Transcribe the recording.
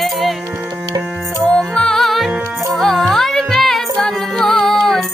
তোমার গর্ভে জন্ম।